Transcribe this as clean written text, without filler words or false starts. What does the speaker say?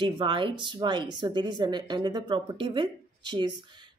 divides y. So there is another property which is